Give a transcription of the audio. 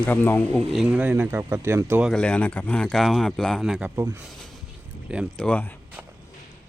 ครับน้องอุ้งอิงเลยนะครับ ก็เตรียมตัวกันแล้วนะครับ595ปลานะครับผม เตรียมตัว